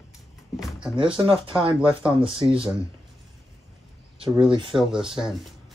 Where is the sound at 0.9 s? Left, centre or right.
Centre.